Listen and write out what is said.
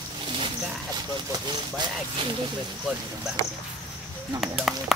का करबहु, बड़ा जिंदगी में कष्ट बा। लंगोट।